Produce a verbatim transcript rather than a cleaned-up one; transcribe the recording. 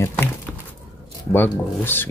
Bagus.